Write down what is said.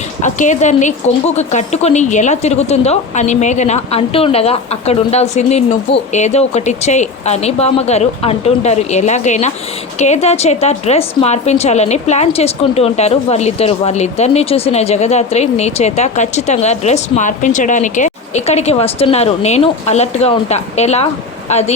ఆ కేదార్ని కొంగుకు కట్టుకొని ఎలా తిరుగుతుందో అని మేఘన అంటూ ఉండగా, అక్కడ ఉండాల్సింది నువ్వు, ఏదో ఒకటి చెయ్యి అని బామ్మగారు అంటూ ఉంటారు. ఎలాగైనా కేదార్ చేత డ్రెస్ మార్పించాలని ప్లాన్ చేసుకుంటూ ఉంటారు వాళ్ళిద్దరు. వాళ్ళిద్దరిని చూసిన జగదాత్రి, నీ చేత ఖచ్చితంగా డ్రెస్ మార్పించడానికే ఇక్కడికి వస్తున్నారు, నేను అలర్ట్గా ఉంటా, ఎలా అది.